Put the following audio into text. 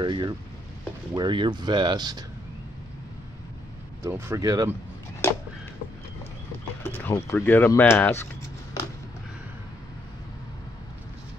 Wear your vest. Don't forget a mask.